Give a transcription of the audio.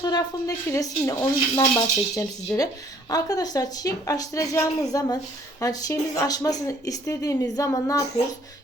Fotoğrafımdaki resimle ondan bahsedeceğim sizlere. Arkadaşlar, çiçek açtıracağımız zaman, yani çiçeğimizin açmasını istediğimiz zaman ne yapıyoruz?